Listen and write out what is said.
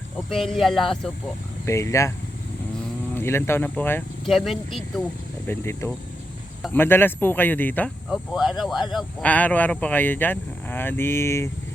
Opelia Lasso po. Pelia. Ilan taon na po kayo? 72. 72. Madalas po kayo dito? Opo, araw-araw po. Ah, araw-araw po kayo dyan? Ah, di.